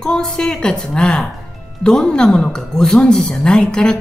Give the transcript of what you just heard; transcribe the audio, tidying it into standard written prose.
婚生活がどんなものかご存知じゃないから。